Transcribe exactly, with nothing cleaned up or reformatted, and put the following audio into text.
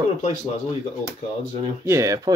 You want to play Salazzle, you've got all the cards anyway. Yeah, probably.